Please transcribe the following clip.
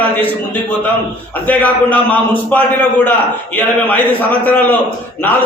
చేసి ముందుకు పోతాం. అంతేకాకుండా మా మున్సిపాలిటీలో కూడా ఇవాళ మేము 5 సంవత్సరాల్లో 4